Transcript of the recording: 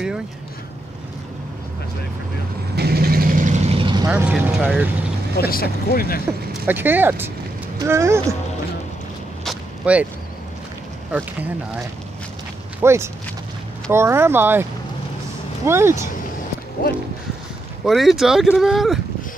You doing? My arm's getting tired. Well, just stop recording then. I can't. Wait. Or can I? Wait. Or am I? Wait. What? What are you talking about?